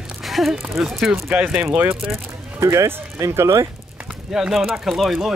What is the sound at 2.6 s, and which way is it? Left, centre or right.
Speech, right.